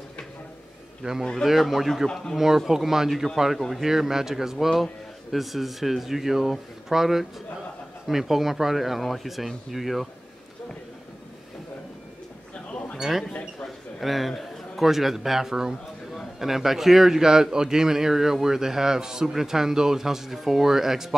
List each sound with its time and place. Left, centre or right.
1.0 s a man's voice: right
1.4 s a man's voice: centre
12.9 s a sound: centre
13.9 s a man's voice: centre